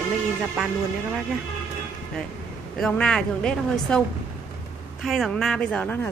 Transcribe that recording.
Made in Japan luôn nhé các bác nhé. Đấy. Cái dòng na thì thường đết nó hơi sâu. Thay dòng na bây giờ nó là.